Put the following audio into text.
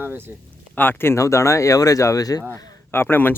આવે છે. 8થી 9 દાણા એવરેજ આવે છે. હા. આપણે.